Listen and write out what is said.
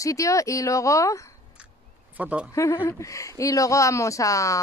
Sitio y luego... Foto. Y luego vamos a.